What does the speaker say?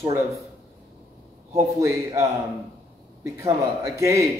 Sort of hopefully become a gauge.